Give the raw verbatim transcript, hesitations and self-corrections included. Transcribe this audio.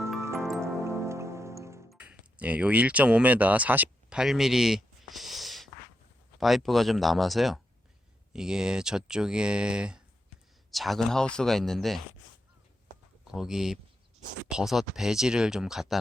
예, 요 일 점 오 미터 사십팔 밀리미터 파이프가 좀 남아서요. 이게 저쪽에 작은 하우스가 있는데 거기 버섯 배지를 좀 갖다